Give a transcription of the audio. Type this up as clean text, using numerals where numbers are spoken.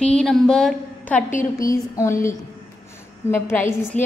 3 number 30 rupees only. मैं price इसलिए।